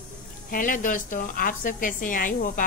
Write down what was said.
Hello दोस्तों, आप सब कैसे हैं? I hope.